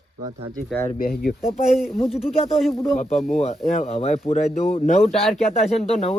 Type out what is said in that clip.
વાત સાચી, ટાયર બેસી ગયું. તો પછી હું જૂઠું કહેતો છું બુડો? બાપા, હું એ હવાઈ પુરાઈ દઉં. નવું ટાયર કહેતા છે ને તો નવું.